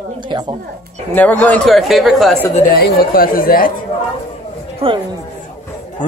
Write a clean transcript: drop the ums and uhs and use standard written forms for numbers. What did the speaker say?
Careful. Now we're going to our favorite class of the day. What class is that?